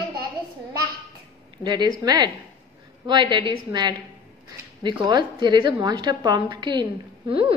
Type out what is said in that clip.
Dad is mad. Dad is mad. Why Daddy is mad? Because there is a monster pumpkin.